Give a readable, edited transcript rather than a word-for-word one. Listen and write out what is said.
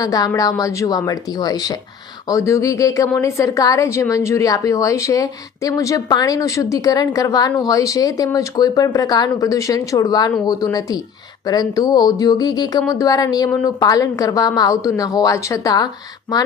ગામડાઓમાં જોવા મળતી હોય છે. ઔદ્યોગિક એકમોને સરકારે જે મંજૂરી આપી હોય છે તે મુજબ પાણીનું શુદ્ધિકરણ કરવાનું હોય છે, તેમજ કોઈપણ પ્રકારનું પ્રદૂષણ છોડવાનું હોતું નથી. પરંતુ ઔદ્યોગિક એકમો દ્વારા નિયમોનું પાલન કરવામાં આવતું ન હોવા છતાં.